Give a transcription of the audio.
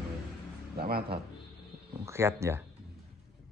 Dã man thật. Khét nhỉ.